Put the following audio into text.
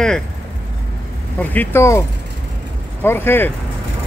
Jorgito, Jorge.